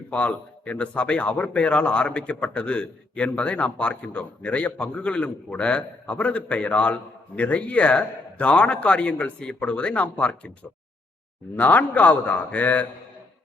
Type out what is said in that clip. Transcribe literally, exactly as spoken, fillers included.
பால் என்ற சபை அவர் பெயரால் ஆரம்பிக்கப்பட்டது என்பதை நாம் பார்க்கின்றோம். நிறைய பங்குகளிலும் கூட அவரது பெயரால் நிறைய தான காரியங்கள் செய்யப்படுவதை நாம் பார்க்கின்றோம். நான்காவதாக.